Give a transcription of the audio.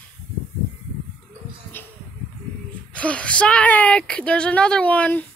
Sonic! There's another one.